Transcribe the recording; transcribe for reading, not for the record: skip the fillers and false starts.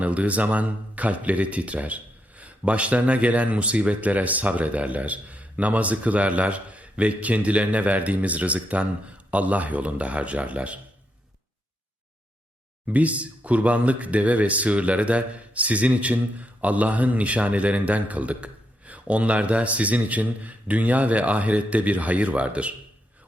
Anıldığı zaman kalpleri titrer. Başlarına gelen musibetlere sabrederler, namazı kılarlar ve kendilerine verdiğimiz rızıktan Allah yolunda harcarlar. Biz kurbanlık deve ve sığırları da sizin için Allah'ın nişanelerinden kıldık. Onlarda sizin için dünya ve ahirette bir hayır vardır.